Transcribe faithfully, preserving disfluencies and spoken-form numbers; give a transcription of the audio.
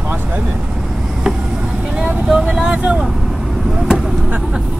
पाँच का है। अभी दो गिलास है वो।